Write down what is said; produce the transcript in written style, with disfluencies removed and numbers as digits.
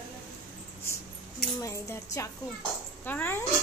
मैं इधर चाकू कहाँ है?